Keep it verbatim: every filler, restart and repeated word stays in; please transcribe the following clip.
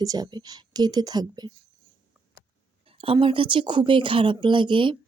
যাবে, গেঁথে থাকবে। আমার কাছে খুবই খারাপ লাগে।